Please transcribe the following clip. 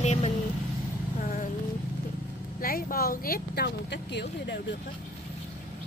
Anh em mình lấy bo ghép trồng các kiểu thì đều được hết.